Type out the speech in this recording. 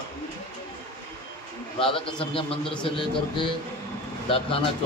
राधा कृष्ण के मंदिर से लेकर के डाकखाना।